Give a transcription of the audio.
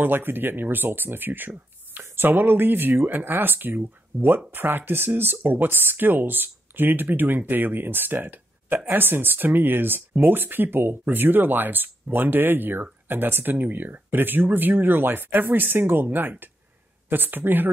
Likely to get me results in the future. So I want to leave you and ask you, what practices or what skills do you need to be doing daily instead? The essence to me is most people review their lives one day a year, and that's at the new year. But if you review your life every single night, that's 300.